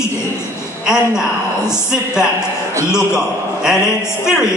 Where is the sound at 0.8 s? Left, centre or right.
Centre.